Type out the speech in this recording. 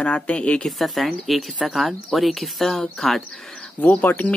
बनाते हैं एक हिस्सा सैंड, एक हिस्सा खाद और एक हिस्सा खाद। वो पॉटिंग।